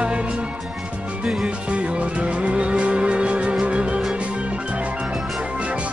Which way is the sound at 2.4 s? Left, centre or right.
Right.